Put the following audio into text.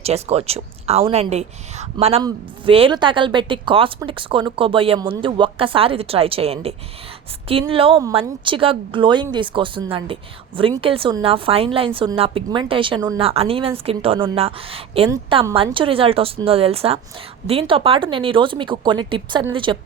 చేసుకోవచ్చు. అవునండి, మనం వేలు తగలబెట్టి కాస్మెటిక్స్ కొనుక్కోబోయే ముందు ఒక్కసారి ఇది ట్రై చేయండి. స్కిన్లో మంచిగా గ్లోయింగ్ తీసుకొస్తుందండి. వ్రింకిల్స్ ఉన్న, ఫైన్ లైన్స్ ఉన్న, పిగ్మెంటేషన్ ఉన్న, uneven skin tone ఉన్న ఎంత మంచి రిజల్ట్ వస్తుందో తెలుసా. దీంతో పాటు నేను ఈరోజు మీకు కొన్ని టిప్స్ అనేది చెప్తాను.